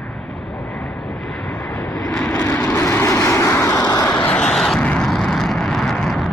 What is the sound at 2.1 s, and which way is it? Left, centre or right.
Vehicle, centre.